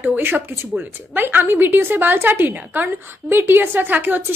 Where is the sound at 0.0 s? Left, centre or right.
Right.